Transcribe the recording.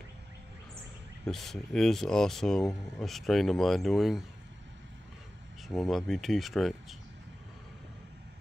This is also a strain of my doing. It's one of my BT strains.